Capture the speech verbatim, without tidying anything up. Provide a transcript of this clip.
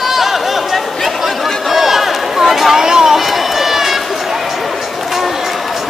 아, 나야.